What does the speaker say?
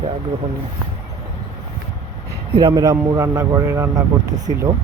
আগ্রহ নিয়ে। ইরামের আম্মু রান্নাঘরে রান্না করতেছিল।